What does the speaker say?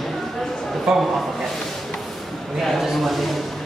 The form of a cat. Okay, I just want.